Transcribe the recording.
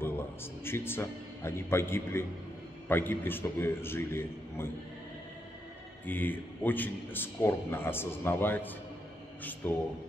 Было случиться, они погибли, погибли, чтобы жили мы. И очень скорбно осознавать, что